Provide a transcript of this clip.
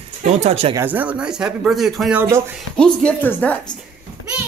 Don't touch that, guys. Doesn't that look nice? Happy birthday, a $20 bill. Whose gift is next? Me.